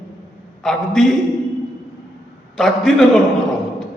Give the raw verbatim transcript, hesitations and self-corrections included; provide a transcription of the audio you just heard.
अगदी ताकदीनं लढवणार आहोत.